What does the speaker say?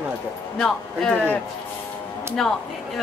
No, no.